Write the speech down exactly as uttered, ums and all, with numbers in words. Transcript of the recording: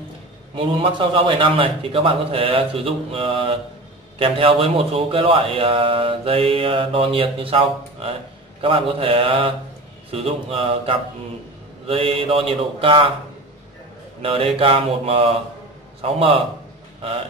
Module Max sáu sáu bảy năm này thì các bạn có thể sử dụng uh, kèm theo với một số cái loại uh, dây đo nhiệt như sau. Đấy. Các bạn có thể uh, sử dụng uh, cặp dây đo nhiệt độ K, en đê ca một M sáu M. Đấy.